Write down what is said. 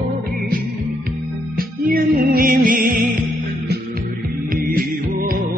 옛님이 그리워.